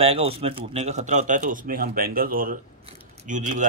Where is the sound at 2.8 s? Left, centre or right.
Right.